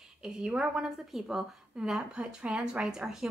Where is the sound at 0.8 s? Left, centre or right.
Centre.